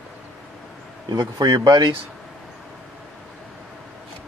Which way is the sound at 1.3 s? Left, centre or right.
Right.